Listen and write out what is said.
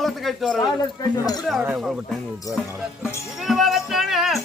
கழித்து வர.